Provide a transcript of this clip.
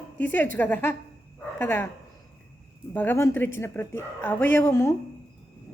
తీసేయచ్చు కదా కదా. భగవంతుడు ఇచ్చిన ప్రతి అవయవము.